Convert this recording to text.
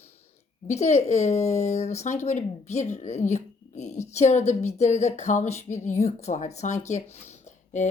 Bir de sanki böyle bir iki arada bir derede kalmış bir yük var. Sanki.